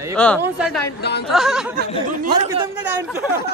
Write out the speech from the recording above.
कौन सा डांस? हर किस्म का डांस।